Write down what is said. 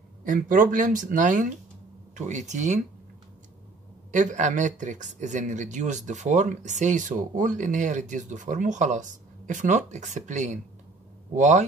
In problems 9 to 18, if a matrix is in reduced form, say so. قول إن هي reduced form وخلاص. If not, explain why.